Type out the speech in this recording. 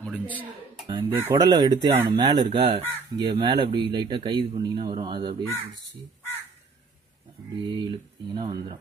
முடிஞ்சு. இந்த குடலை எடுத்து அவனை மேலே இருக்கா, இங்கே மேலே அப்படி லைட்டாக கைது பண்ணிங்கன்னா வரும். அதை அப்படியே பிடிச்சி அப்படியே இழுத்தீங்கன்னா வந்துடும்.